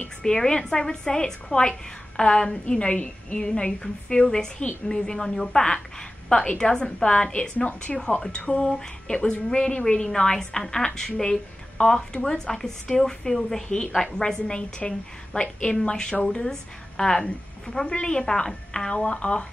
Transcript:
Experience, I would say. It's quite, you know, you can feel this heat moving on your back, but it doesn't burn. It's not too hot at all. It was really, really nice, and actually afterwards I could still feel the heat like resonating like in my shoulders for probably about an hour.